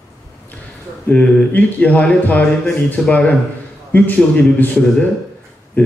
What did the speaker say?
İlk ihale tarihinden itibaren 3 yıl gibi bir sürede.